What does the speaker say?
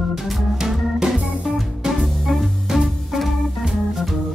(no speech)